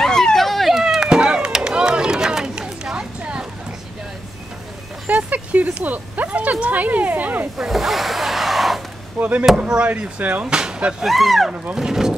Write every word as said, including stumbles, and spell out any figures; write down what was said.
Keep going. Oh, he does. She does. That's the cutest little, that's such a tiny it. sound for an elk. Well, they make a variety of sounds. That's just being one of them.